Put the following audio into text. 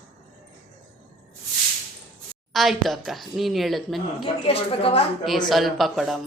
ಆಯಿತು ಅಕ್ಕ, ನೀನು ಹೇಳದ್ಮೇಲೆ. ನಿನ್ಗೆ ಎಷ್ಟು ಬೇಕವ? ಏ, ಸ್ವಲ್ಪ ಕೊಡಮ್ಮ.